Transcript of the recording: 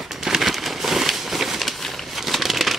(no speech)